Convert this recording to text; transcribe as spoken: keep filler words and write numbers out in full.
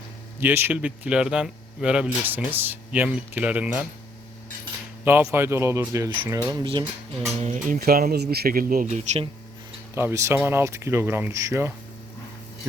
Yeşil bitkilerden verebilirsiniz. Yem bitkilerinden. Daha faydalı olur diye düşünüyorum. Bizim e, imkanımız bu şekilde olduğu için tabi saman altı kilogram düşüyor.